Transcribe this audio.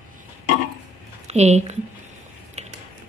1।